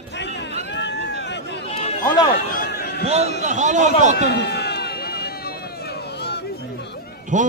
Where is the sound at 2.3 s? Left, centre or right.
Left.